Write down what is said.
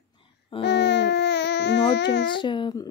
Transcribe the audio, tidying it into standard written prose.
Not just.